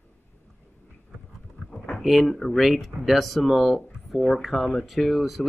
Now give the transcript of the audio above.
In rate decimal 4, 2. So